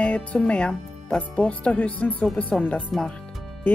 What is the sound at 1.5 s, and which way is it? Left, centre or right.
Speech, left.